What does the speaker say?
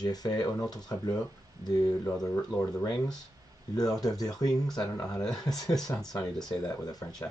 J'ai fait un autre tableau de Lord of the Rings. Lord of the Rings. I don't know how to. It sounds funny to say that with a French accent.